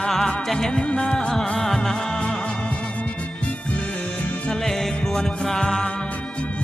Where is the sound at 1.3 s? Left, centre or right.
Centre.